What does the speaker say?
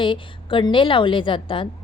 कंडे लावले जातात.